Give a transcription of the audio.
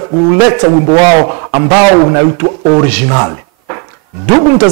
Kuleta wimbo wao ambao unaitwa Original. Ndugu.